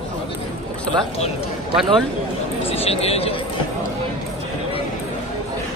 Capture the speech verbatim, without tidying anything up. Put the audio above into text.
Tapos na ba? One all? Decision kayo.